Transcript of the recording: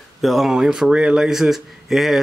The infrared laces. It has